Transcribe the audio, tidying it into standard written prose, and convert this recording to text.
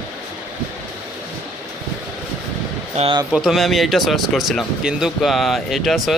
প্রথমে আমি এইটা চয়েস করছিলাম, কিন্তু এটা চয়েস।